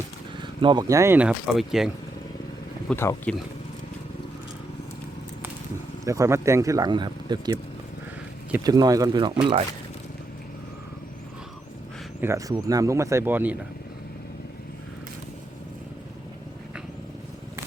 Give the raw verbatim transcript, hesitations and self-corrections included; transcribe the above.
หนอบักใหญ่นะครับ เอาไปแกง ให้ผู้เฒ่ากิน เดี๋ยวค่อยมาแต่งที่หลังนะครับ เดี๋ยวเก็บ เก็บจักหน่อยก่อนพี่น้องมันหลาย นี่ครับสูบน้ำลงมาใส่บ่อนี่นะครับ